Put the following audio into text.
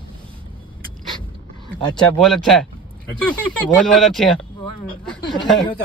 अच्छा बोल, अच्छा है, बोल बहुत अच्छे हैं।